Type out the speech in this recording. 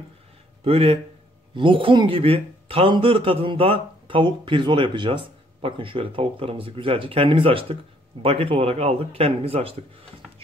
Böyle lokum gibi tandır tadında tavuk pirzola yapacağız. Bakın şöyle tavuklarımızı güzelce kendimiz açtık. Baget olarak aldık, kendimiz açtık.